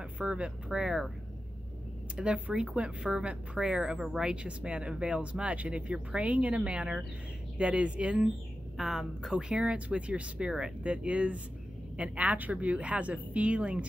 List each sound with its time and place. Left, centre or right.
0.2 s speech: right
2.1 s speech: right
8.7 s a woman's voice: centre
9.3 s speech: right
9.8 s a woman's voice: right